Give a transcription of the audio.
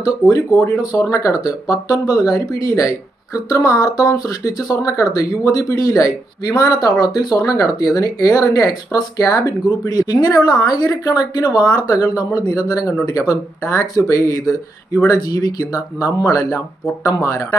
1 കോടിയുടെ സ്വർണ്ണക്കടത്ത്, 19കാരി പിടിയിലായി. കൃത്രിമ ആർത്തവം സൃഷ്ടിച്ച് സ്വർണ്ണക്കടത്ത്, യുവതി പിടിയിലായി. വിമാനത്താവളത്തിൽ സ്വർണം കടത്തിയതിന് Air India Express cabin crew പിടിയിൽ. ഇങ്ങനെയുള്ള ആയിരക്കണക്കിന് വാർത്തകൾ നമ്മൾ നിരന്തരം കണ്ടുകൊണ്ടിരിക്കുക. അപ്പം ടാക്സ് പേ ചെയ്ത് ഇവിടെ ജീവിക്കുന്ന നമ്മളെല്ലാം പൊട്ടന്മാരാണ്.